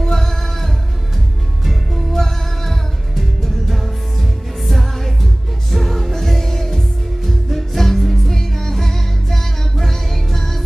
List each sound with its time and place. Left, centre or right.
0.0 s music: centre